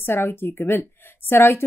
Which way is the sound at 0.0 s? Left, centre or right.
Left.